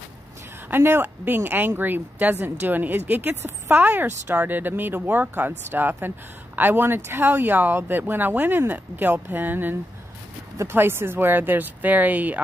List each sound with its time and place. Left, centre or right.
0.7 s speech: right